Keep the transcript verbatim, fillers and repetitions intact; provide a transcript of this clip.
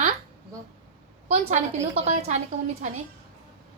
हा, कोण छान आहे पिलू? पप्पा छान आहे का मम्मी छान आहे?